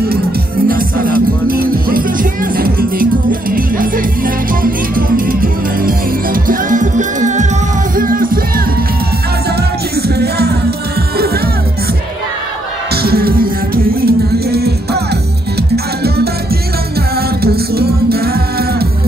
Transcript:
Nasala konene.